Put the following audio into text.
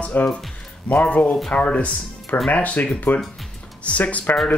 Of Marvel Power Discs per match, so you can put 6 Power